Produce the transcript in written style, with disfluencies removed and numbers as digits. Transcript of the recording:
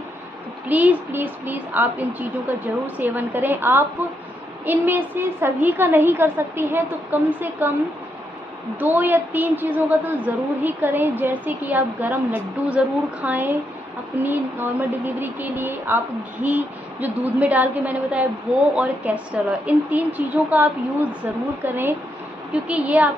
तो please please please आप इन चीज़ों का ज़रूर सेवन करें। आप इनमें से सभी का नहीं कर सकती हैं तो कम से कम 2 या 3 चीज़ों का तो ज़रूर ही करें। जैसे कि आप गरम लड्डू ज़रूर खाएं अपनी नॉर्मल डिलीवरी के लिए, आप घी जो दूध में डाल के मैंने बताया वो, और कैस्टर ऑयल, इन 3 चीज़ों का आप यूज़ ज़रूर करें, क्योंकि ये आप।